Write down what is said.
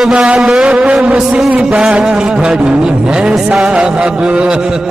वालों को मुसीबत की घड़ी है साहब।